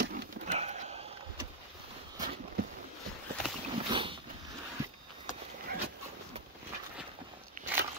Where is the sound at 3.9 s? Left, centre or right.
Centre.